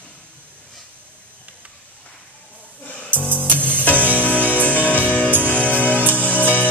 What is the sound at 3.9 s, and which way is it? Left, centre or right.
Music, left.